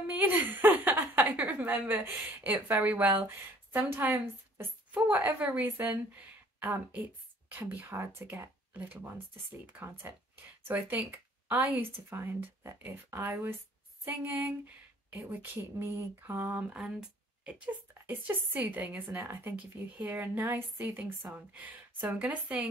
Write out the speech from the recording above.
mean? I remember it very well. Sometimes, for whatever reason, it can be hard to get little ones to sleep, can't it? So I think I used to find that if I was singing, it would keep me calm, and it's just soothing, isn't it? I think if you hear a nice soothing song. So I'm going to sing.